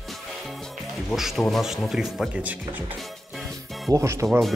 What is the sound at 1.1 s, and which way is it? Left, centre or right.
A man's voice, centre.